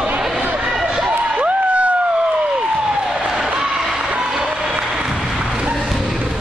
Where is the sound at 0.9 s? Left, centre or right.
Right.